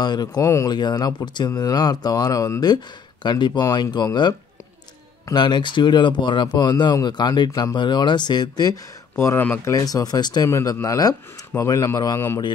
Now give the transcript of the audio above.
இருக்கும். உங்களுக்கு எதனா பிடிச்சிருந்ததுன்னா அடுத்த வாரம் வந்து கண்டிப்பாக வாங்கிக்கோங்க. நான் நெக்ஸ்ட் வீடியோவில் போடுறப்போ வந்து அவங்க கான்டாக்ட் நம்பரோட சேர்த்து போடுற மக்களே. ஸோ ஃபஸ்ட் டைம்ன்றதுனால மொபைல் நம்பர் வாங்க முடியல.